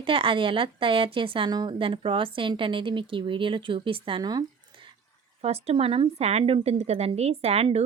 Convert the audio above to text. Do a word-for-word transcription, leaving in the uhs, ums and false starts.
అయితే అది ఎలా తయారు చేశాను, దాని ప్రాసెస్ ఏంటనేది మీకు ఈ వీడియోలో చూపిస్తాను. ఫస్ట్ మనం శాండ్ ఉంటుంది కదండి, శాండ్.